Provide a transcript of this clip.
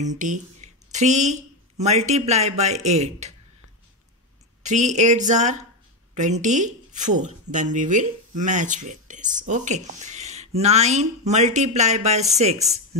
20. 3 multiply by 8. 3 eights are 24. Then we will match with this. Okay. 9 multiply by 6.